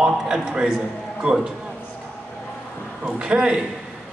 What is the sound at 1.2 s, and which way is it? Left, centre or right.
Speech, right.